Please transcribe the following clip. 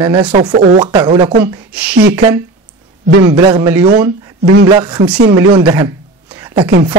أنا سوف أوقع لكم شيكا بمبلغ 50 مليون درهم، لكن.